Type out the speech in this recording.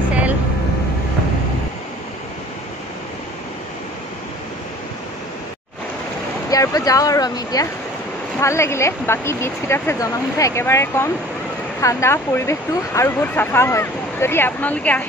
চেল। ইয়াৰ পৰা যাওঁ আৰু আমি এতিয়া। ভাল লাগিলে। বাকী বিচকেইটাতকৈ জনসংখ্যা একেবাৰে কম, ঠাণ্ডা পৰিৱেশটো আৰু বহুত চাফা হয়। যদি আপোনালোকে আহে।